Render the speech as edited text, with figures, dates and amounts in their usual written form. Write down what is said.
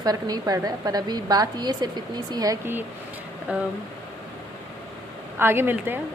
फ़र्क नहीं पड़ रहा है। पर अभी बात ये सिर्फ इतनी सी है कि आगे मिलते हैं।